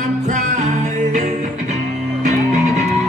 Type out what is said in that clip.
I'm crying.